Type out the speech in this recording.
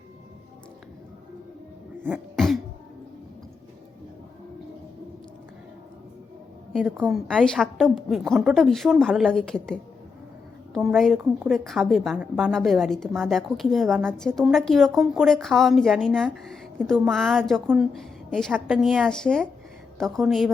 এরকম। আর এই শাকটা ঘন্টটা ভীষণ ভালো লাগে খেতে। তোমরা এরকম করে খাবে, বানাবে বাড়িতে। মা দেখো কীভাবে বানাচ্ছে। তোমরা কীরকম করে খাও আমি জানি না, কিন্তু মা যখন এই শাকটা নিয়ে আসে তখন এই।